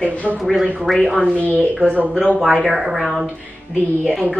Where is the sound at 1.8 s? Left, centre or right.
Right.